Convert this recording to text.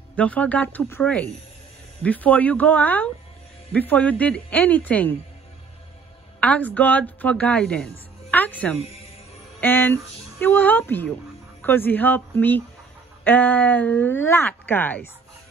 Don't forget to pray. Before you go out, before you did anything, ask God for guidance. Ask Him, and He will help you. Because He helped me a lot, guys.